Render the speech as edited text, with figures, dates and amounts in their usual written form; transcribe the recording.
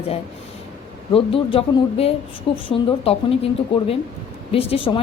যায়। রোদ্দুর যখন উঠবে খুব সুন্দর, তখনই কিন্তু করবেন। বৃষ্টির সময়।